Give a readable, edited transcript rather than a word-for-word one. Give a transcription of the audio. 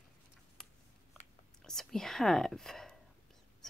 So we have